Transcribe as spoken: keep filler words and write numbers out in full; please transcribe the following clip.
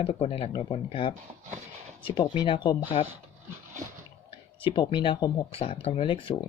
ปรากฏในหลักหน่วยบนครับ สิบหก มีนาคมครับ สิบหก มีนาคม หกสามคำนวณเลขศูนย์